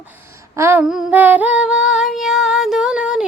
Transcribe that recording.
అంబరవావ్యాధులు.